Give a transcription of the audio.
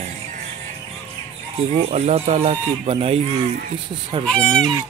कि वो अल्लाह ताला की बनाई हुई इस सरज़मीन।